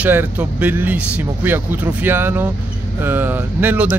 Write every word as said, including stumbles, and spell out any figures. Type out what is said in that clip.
Concerto bellissimo qui a Cutrofiano, eh, Nello.